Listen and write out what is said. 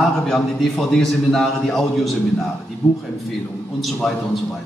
Wir haben die DVD-Seminare, die Audioseminare, die Buchempfehlungen und so weiter und so weiter.